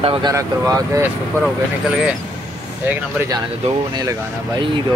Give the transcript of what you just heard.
वगैरह करवा के सुपर हो गए, निकल गए। एक नंबर ही जाने दो, दो नहीं लगाना भाई, दो।